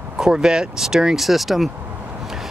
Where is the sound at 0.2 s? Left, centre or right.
Centre.